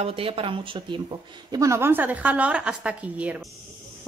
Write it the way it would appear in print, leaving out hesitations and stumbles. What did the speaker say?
Botella para mucho tiempo. Y bueno, vamos a dejarlo ahora hasta que hierva.